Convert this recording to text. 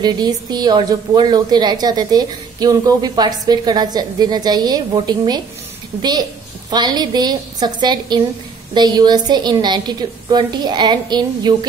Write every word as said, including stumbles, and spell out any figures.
Ladies थी और जो पुअर लोग थे, राइट चाहते थे कि उनको भी पार्टिसिपेट करना देना चाहिए वोटिंग में। They finally they succeed in the U S A in nineteen twenty and in U K.